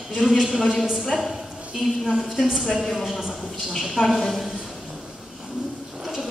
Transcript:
Gdzie również prowadzimy sklep i w tym sklepie można zakupić nasze karty. To, czego